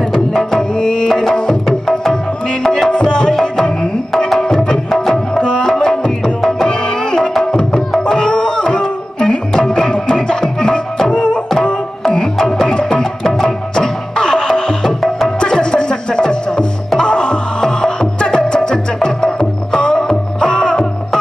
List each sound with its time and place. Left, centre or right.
0.1 s tabla: centre
4.6 s music: centre